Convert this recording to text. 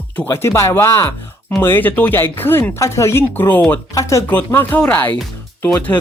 ถูกอธิบายว่าเหมยจะตัวใหญ่ขึ้น ถ้าเธอยิ่งโกรธ ถ้าเธอโกรธมากเท่าไหร่ ตัวเธอ